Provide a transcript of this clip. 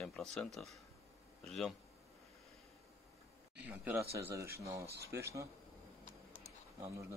7%. Ждем. Операция завершена у нас успешно. Нам нужно